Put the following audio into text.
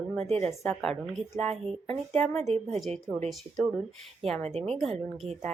मध्ये रस्सा काढून घेतला आहे आणि त्यामध्ये भजे थोडेसे तोडून यामध्ये मी घालून घेत आहे.